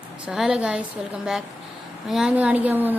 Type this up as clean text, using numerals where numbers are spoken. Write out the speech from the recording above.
So hello guys, welcome back. ഞാനിന്ന് കാണിക്കാൻ പോകുന്നത്